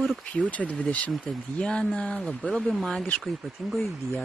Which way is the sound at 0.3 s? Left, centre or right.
Left.